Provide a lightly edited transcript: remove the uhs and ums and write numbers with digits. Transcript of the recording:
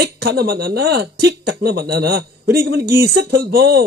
Ka·na man·ana, tik dakna man·ana. Uni gimin gisik pil·bo.